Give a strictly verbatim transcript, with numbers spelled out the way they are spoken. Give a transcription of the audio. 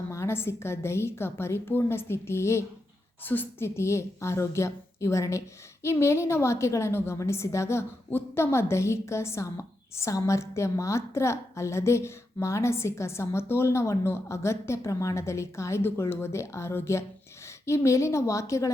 ಮಾನಸಿಕ ದೈಹಿಕ ಪರಿಪೂರ್ಣ ಸ್ಥಿತಿಯೇ ಸುಸ್ಥಿತಿಯೇ ಆರೋಗ್ಯ. ವಿವರಣೆ: ಈ ಮೇಲಿನ ವಾಕ್ಯಗಳನ್ನು ಗಮನಿಸಿದಾಗ ಉತ್ತಮ ದೈಹಿಕ ಸಾಮ ಸಾಮರ್ಥ್ಯ ಮಾತ್ರ ಅಲ್ಲದೆ ಮಾನಸಿಕ ಸಮತೋಲನವನ್ನು ಅಗತ್ಯ ಪ್ರಮಾಣದಲ್ಲಿ ಕಾಯ್ದುಕೊಳ್ಳುವುದೇ ಆರೋಗ್ಯ. ಈ ಮೇಲಿನ ವಾಕ್ಯಗಳನ್ನು.